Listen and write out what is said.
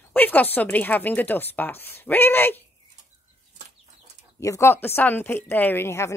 We've got somebody having a dust bath. Really? You've got the sand pit there and you haven't